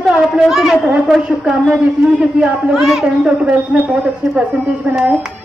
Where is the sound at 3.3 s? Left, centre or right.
Right.